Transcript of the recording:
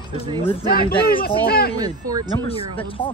There's literally that tall kid. That tall